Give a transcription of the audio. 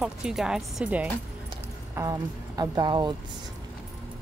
Talk to you guys today about